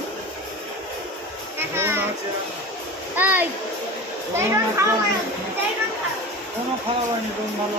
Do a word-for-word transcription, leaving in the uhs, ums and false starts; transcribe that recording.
এই কোনো খারাপ হয়নি, ড্রোন ভালো।